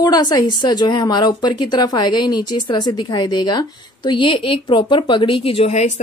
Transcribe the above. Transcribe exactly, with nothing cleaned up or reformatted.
थोड़ा सा हिस्सा जो है हमारा ऊपर की तरफ आएगा, ये नीचे इस तरह से दिखाई देगा। तो ये एक प्रॉपर पगड़ी की जो है इस